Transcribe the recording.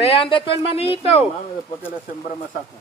Vean de tu hermanito. Mi hermano, después que le sembré, me sacó.